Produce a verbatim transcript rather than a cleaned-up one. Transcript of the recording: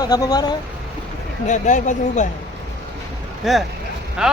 ગાભો મારે ને ડાય બાજુ ઊભા હે. હે.